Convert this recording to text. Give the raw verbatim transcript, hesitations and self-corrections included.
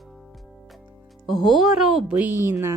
Горобина.